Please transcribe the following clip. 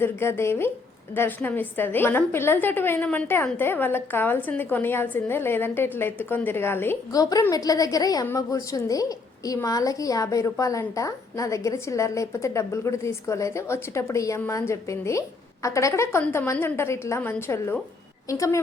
దుర్గాదేవి దర్శనం ఇస్తుంది. మనం పిల్లలతోటి పోయినామంటే అంతే, వాళ్ళకి కావాల్సింది కొనియాల్సిందే, లేదంటే ఇట్లా ఎత్తుకొని తిరగాలి. గోపురం మెట్ల దగ్గర ఈ అమ్మ కూర్చుంది. ఈ మాలకి 50 రూపాయలంట. నా దగ్గర చిల్లర లేకపోతే డబ్బులు కూడా తీసుకోలేదు. వచ్చేటప్పుడు ఈ అమ్మ అని చెప్పింది. అక్కడక్కడ కొంతమంది ఉంటారు ఇట్లా మంచోళ్ళు. ఇంకా మేము.